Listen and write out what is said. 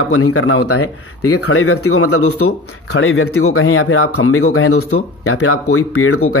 आपको नहीं करना होता है। देखिए खड़े व्यक्ति को मतलब दोस्तों खड़े व्यक्ति को कहें या फिर आप खंबे को कहें दोस्तों, या फिर आप कोई पेड़ को कहें।